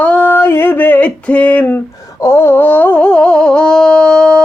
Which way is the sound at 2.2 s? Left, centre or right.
Left.